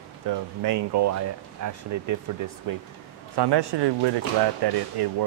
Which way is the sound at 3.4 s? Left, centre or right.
Right.